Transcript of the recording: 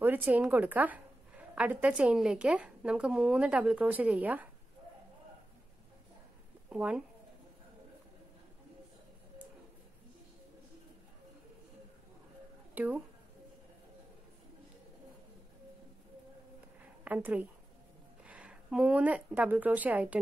ഒരു ചെയിൻ കൊടുക്കുക. അടുത്ത ചെയിനിലേക്ക് നമുക്ക് 3 ഡബിൾ ക്രോഷ്യ ചെയ്യുക. 1 2 and 3. 3 double crochet ആയിട്ടുണ്ട്.